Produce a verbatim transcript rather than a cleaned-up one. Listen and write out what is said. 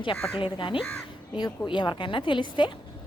చెప్పట్లేదు, కానీ మీకు ఎవరికైనా తెలిస్తే.